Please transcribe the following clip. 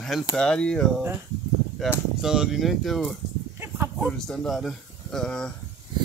Halvfærdig og ja, sådan noget lignende, ikke? Det er jo det standarde.